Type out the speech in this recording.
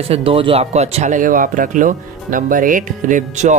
से दो जो आपको अच्छा लगे वो आप रख लो। नंबर 8 रिपजॉ।